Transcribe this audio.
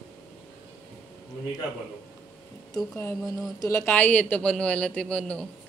मग मी काय बनवू? तू काय बनव, तुला काय येतं बनवायला ते बनव.